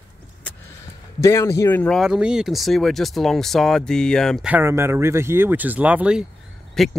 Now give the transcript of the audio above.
Down here in Rydalmere, you can see we're just alongside the Parramatta River here, which is lovely.